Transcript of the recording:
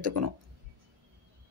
எடுத்துக்கணும்.